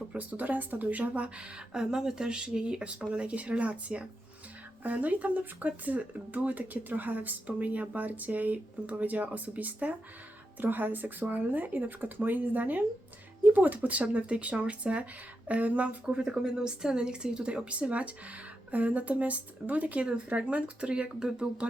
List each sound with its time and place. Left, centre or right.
0.1 s speech: right
16.0 s speech: centre